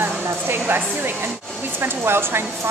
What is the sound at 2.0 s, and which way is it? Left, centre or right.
Speech, right.